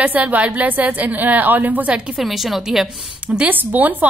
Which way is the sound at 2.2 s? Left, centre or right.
Centre.